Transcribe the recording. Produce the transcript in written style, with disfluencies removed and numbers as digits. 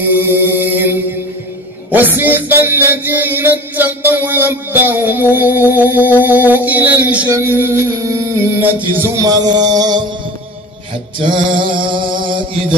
وسيق الذين اتقوا ربهم إلى الجنة زمرا حتى إذا.